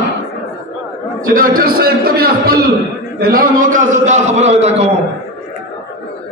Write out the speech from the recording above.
چې ډاکټر صاحب ته بیا خپل اعلان وکړه، زه دا خبره ورته کوم.